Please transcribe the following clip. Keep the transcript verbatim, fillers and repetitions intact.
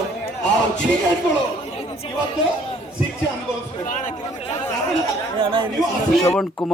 ಆ ಕಿಡಿಗೇಡಿಗಳು ಇವತ್ತು ಶಿಕ್ಷೆ ಅನುಭವಿಸ್ಬೇಕು. ಕಾರಣ ನೀವು ಅಸಲಿ ಶ್ರವಣ್ ಕುಮಾರ್.